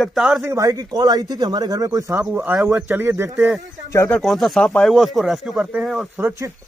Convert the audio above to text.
जगतार सिंह भाई की कॉल आई थी कि हमारे घर में कोई सांप आया हुआ है। चलिए देखते हैं चलकर कौन सा सांप आया हुआ है, उसको रेस्क्यू करते हैं और सुरक्षित।